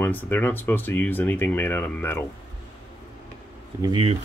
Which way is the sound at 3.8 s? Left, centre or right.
Right.